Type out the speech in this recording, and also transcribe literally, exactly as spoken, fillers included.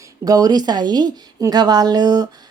గౌరీ సాయి. ఇంకా వాళ్ళు.